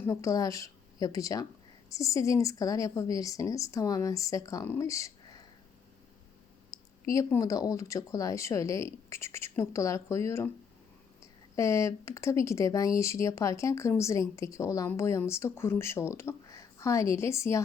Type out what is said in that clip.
Noktalar yapacağım. Siz istediğiniz kadar yapabilirsiniz. Tamamen size kalmış. Yapımı da oldukça kolay. Şöyle küçük küçük noktalar koyuyorum. Tabii ki de ben yeşil yaparken kırmızı renkteki olan boyamız da kurumuş oldu. Haliyle siyah.